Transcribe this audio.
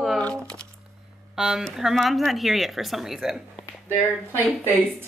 Hello. Her mom's not here yet for some reason. They're playing face.